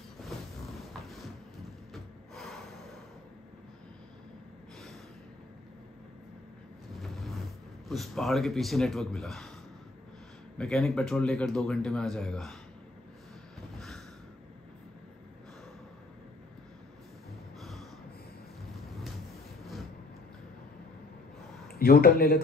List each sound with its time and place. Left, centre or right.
0.2 s a sound: centre
2.0 s snort: centre
6.9 s vehicle: centre
7.9 s speech: centre
10.6 s speech: centre
13.6 s snort: centre
17.6 s snort: centre
21.7 s speech: left